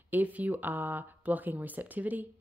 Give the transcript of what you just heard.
If you are blocking receptivity,